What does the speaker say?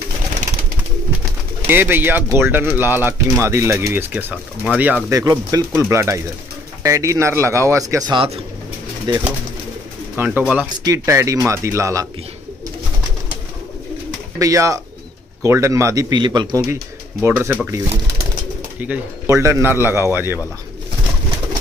ये भैया गोल्डन लाल आँख की मादी लगी हुई है इसके साथ, मादी आँख देख लो, बिल्कुल ब्लड आइज है। टैडी नर लगा हुआ इसके साथ, देख लो कांटों वाला। इसकी टैडी मादी लाल आँख की। भैया गोल्डन मादी पीली पलकों की, बॉर्डर से पकड़ी हुई है, ठीक है जी। गोल्डन नर लगा हुआ ये वाला।